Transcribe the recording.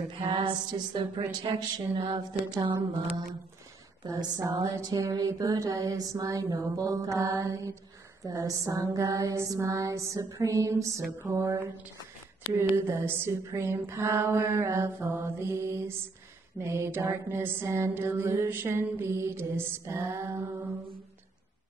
Surpassed is the protection of the Dhamma. The solitary Buddha is my noble guide. The Sangha is my supreme support. Through the supreme power of all these, may darkness and delusion be dispelled.